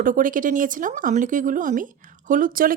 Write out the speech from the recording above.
ছোটো করে কেটে নিয়েছিলাম। আমলকিগুলো আমি হলুদ জলে।